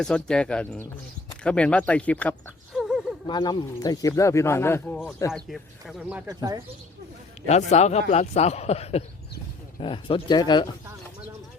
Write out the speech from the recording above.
สนใจกันคอมเมนต์มาใต้คลิปครับ มานำ ใต้คลิปเด้อพี่น้องเด้อ มานำผู้ถ่ายคลิปแต่มันมาจะใช้ หลานสาวครับหลานสาว สนใจก็